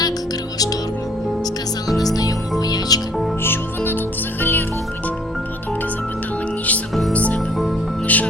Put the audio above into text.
Так, Крилошторма, сказала незнайома воячка. Що вона тут взагалі робить? Подумки запитала Ніч сама у себе. Миша.